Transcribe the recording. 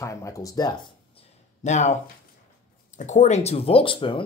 Michael's death. Now, according to Volksbund,